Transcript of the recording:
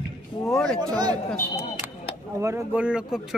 ওরে চমৎকার শট, আবারও গোলরক্ষক।